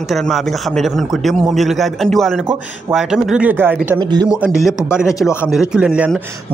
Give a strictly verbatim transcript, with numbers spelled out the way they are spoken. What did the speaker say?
Entraînement bi nga xam ne def nañ ko dem moom yëglekaay bi andiwaale ne ko, waaye tamit yëglekaay bi tamit li mu andi lépp bari na ci loo xam ne rëccu leen lenn.